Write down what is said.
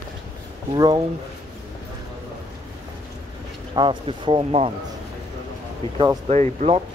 Rome after 4 months because they blocked.